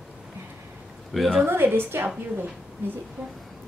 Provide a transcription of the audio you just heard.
You don't know that they scared of you leh. Is it?